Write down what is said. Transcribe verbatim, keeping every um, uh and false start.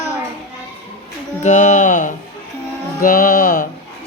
ગ, ગ.